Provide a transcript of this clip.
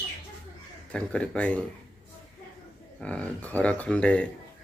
ତାଙ୍କରି ପାଇଁ ଘର ଖଣ୍ଡେ।